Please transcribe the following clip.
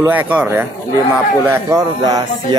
Ekor ya, 50 ekor udah siap.